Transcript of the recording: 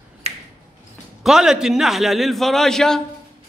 قالت النحلة للفراشة.